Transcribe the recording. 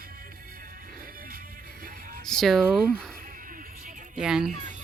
So, yan.